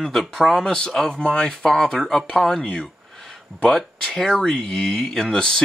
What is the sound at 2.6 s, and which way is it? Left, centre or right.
Speech, left.